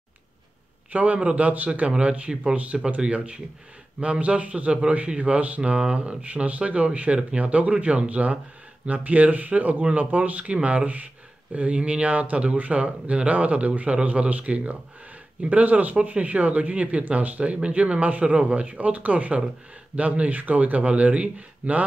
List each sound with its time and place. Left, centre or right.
0.9 s speech: right
1.7 s speech: right
4.0 s speech: right
5.6 s speech: right